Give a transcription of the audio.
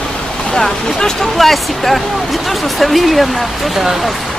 Да, не то, что классика, не то, что современная, то, что классика.